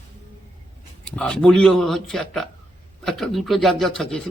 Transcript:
আর বলিও হচ্ছে একটা একটা দুটো যার যার থাকে।